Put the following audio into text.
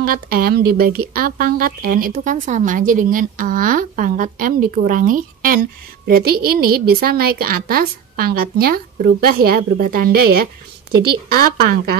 M dibagi A pangkat N itu kan sama aja dengan A pangkat M dikurangi N. Berarti ini bisa naik ke atas, pangkatnya berubah ya, berubah tanda ya. Jadi A pangkat